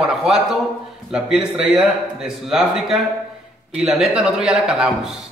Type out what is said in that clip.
Guanajuato. La piel es traída de Sudáfrica y la neta nosotros ya la calamos.